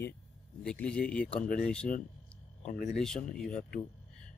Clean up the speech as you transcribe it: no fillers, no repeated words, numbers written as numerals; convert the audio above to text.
देख लीजिए, ये congratulation, you have to।